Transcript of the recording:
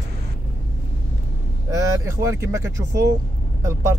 الاخوان كما كتشوفوا.